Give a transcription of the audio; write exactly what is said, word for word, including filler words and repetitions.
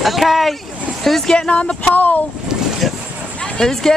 Okay, who's getting on the pole? Who's getting